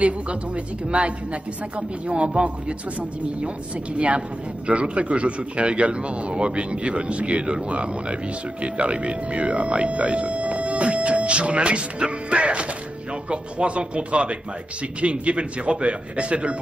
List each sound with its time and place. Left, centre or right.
0.8 s a man's voice: right